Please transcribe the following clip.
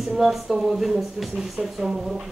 17.11.77 року.